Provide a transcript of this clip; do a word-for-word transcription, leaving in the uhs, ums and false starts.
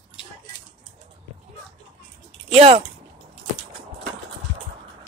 Yo.